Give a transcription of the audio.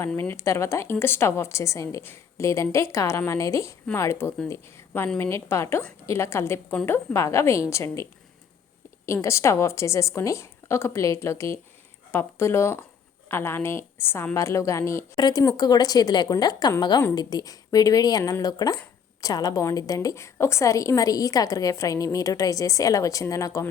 1 minute తర్వాత ఇంకా stove off చేసేయండి, లేదంటే కారం అనేది మాడిపోతుంది. 1 మినిట్ పాటు ఇలా కలిదిప్పుకుంటూ బాగా వేయించండి. ఇంకా స్టవ్ ఆఫ్ చేసేసుకుని ఒక ప్లేట్లోకి పప్పులో అలానే సాంబార్లో కానీ ప్రతి ముక్క కూడా చేదు లేకుండా కమ్మగా ఉండిద్ది. వేడివేడి అన్నంలో కూడా చాలా బాగుండిద్దండి. ఒకసారి మరి ఈ కాకరకాయ ఫ్రైని మీరు ట్రై చేసి ఎలా వచ్చిందో నాకు.